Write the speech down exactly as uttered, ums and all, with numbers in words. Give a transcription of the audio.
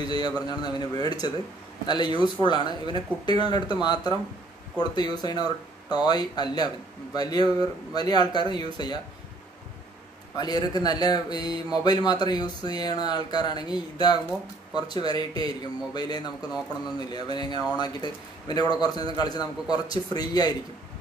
ചെയ്യുക പറഞ്ഞാണ് അവന് മേടിച്ചത്. നല്ല യൂസ്ഫുള്ളാണ്. ഇവനെ കുട്ടികളുടെ അടുത്ത് മാത്രം കൊടുത്ത് യൂസ് ചെയ്യുന്ന ഒരു ടോയ് അല്ല അവൻ. വലിയവർ വലിയ ആൾക്കാരും യൂസ് ചെയ്യുക. വലിയവർക്ക് നല്ല ഈ മൊബൈൽ മാത്രം യൂസ് ചെയ്യണ ആൾക്കാരാണെങ്കിൽ ഇതാകുമ്പോൾ കുറച്ച് വെറൈറ്റി ആയിരിക്കും. മൊബൈലേ നമുക്ക് നോക്കണമെന്നൊന്നുമില്ല. അവനെ ഇങ്ങനെ ഓണാക്കിയിട്ട് ഇവന്റെ കൂടെ കുറച്ച് നേരം കളിച്ച് നമുക്ക് കുറച്ച് ഫ്രീ ആയിരിക്കും.